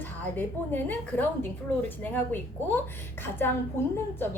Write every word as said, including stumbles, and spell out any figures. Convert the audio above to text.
잘 내보내는 grounding flow를 진행하고 있고 가장 본능적인.